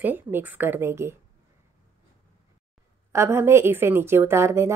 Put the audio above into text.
इसे मिक्स कर देंगे। अब हमें इसे नीचे उतार देना।